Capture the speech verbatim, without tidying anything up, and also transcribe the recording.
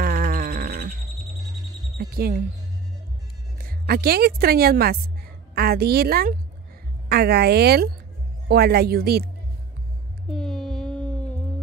¿A quién? ¿A quién extrañas más? ¿A Dylan, a Gael o a la Judith? Mm.